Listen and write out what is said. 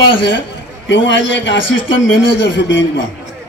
છે કે હું આજે એક આસિસ્ટન્ટ મેનેજર છું બેંકમાં.